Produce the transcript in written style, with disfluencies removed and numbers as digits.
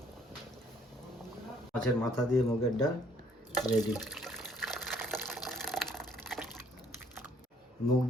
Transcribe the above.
মাছের মাথা দিয়ে মুগের ডাল রেডি। মুগ।